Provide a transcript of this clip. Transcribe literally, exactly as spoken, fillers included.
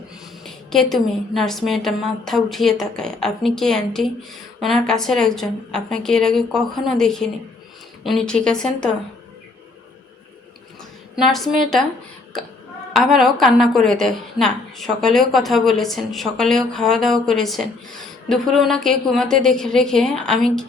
কে তুমি? নার্স মেয়েটা মাথা উঠিয়ে তাকায়। আপনি কে আন্টি? ওনার কাছের একজন। আপনাকে এর আগে কখনো দেখিনি। উনি ঠিক আছেন তো? নার্স মেয়েটা আবারও কান্না করে দেয়। না, সকালেও কথা বলেছেন, সকালেও খাওয়া দাওয়া করেছেন। দুপুরে ওনাকে ঘুমাতে দেখে রেখে আমি।